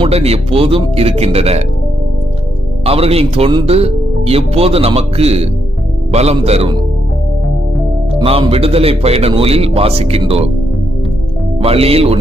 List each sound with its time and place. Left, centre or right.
0.0 s speech: centre
2.8 s speech: centre
8.2 s speech: centre
11.6 s speech: centre